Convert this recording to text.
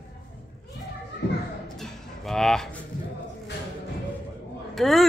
Hyvä. Kyllä.